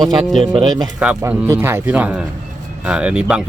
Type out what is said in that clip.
บ่ชัดเจนไปได้ไหม ครับ บั้งสุดท้ายพี่น้อง อันนี้บั้ง